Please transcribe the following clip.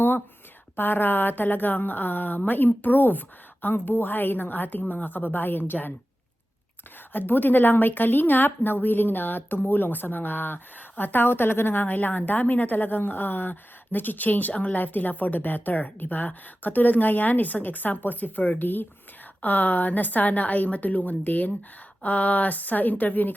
Para talagang ma-improve ang buhay ng ating mga kababayan dyan. At buti na lang may kalingap na willing na tumulong sa mga tao talaga nangangailangan. Dami na talagang na-change ang life nila for the better, di ba? Katulad nga yan, isang example si Ferdy, na sana ay matulungan din. Sa interview ni